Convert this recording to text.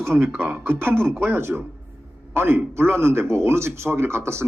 어떡합니까? 급한 불은 꺼야죠. 아니, 불났는데 뭐 어느 집 소화기를 갖다 쓰는.